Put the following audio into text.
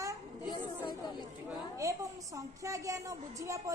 ଉଦ୍ଦେଶ୍ୟ ସହିତ ଲେଖିବା ଏବଂ ସଂଖ୍ୟା ଜ୍ଞାନ ବୁଝିବା।